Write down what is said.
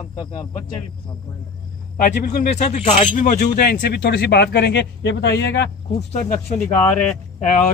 करते हैं और बच्चे भी पसंद करते हैं। जी बिल्कुल, मेरे साथ गार्ड भी मौजूद है, इनसे भी थोड़ी सी बात करेंगे। ये बताइएगा, खूबसूरत नक्शो निगार है और।